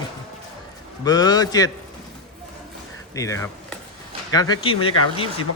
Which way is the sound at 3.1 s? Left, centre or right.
Centre.